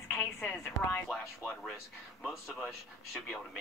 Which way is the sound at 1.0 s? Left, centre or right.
Centre.